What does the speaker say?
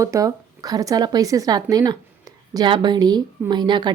होतं, खर्चाला पैसेच राहत नाही ना. ज्या बहिणी महिना.